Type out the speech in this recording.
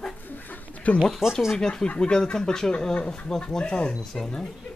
Pim, what do we get? We get a temperature of about 1000 or so, no?